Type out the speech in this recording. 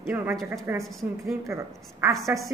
Io non ho mai giocato con Assassin's Creed, però.